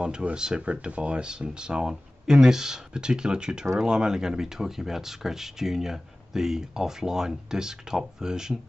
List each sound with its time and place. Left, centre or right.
0.0 s speech: centre